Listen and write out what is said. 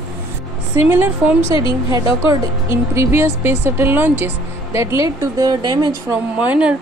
Similar foam shedding had occurred in previous Space Shuttle launches that led to the damage from minor